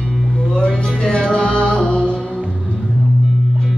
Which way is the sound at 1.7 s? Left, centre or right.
Centre.